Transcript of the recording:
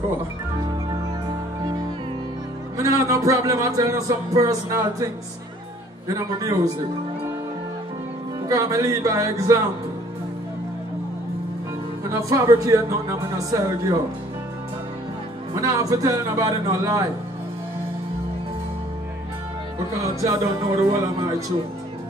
I don't have no problem I tell you some personal things in my music. Because I lead by example. I not fabricate nothing, I'm not sell you. I not have to tell nobody no lie. Because Jah don't know the whole of my truth.